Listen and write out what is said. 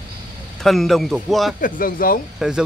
Thần đồng tổ quốc á? Giống giống.